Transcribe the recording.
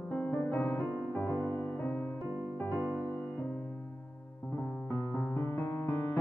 (no speech)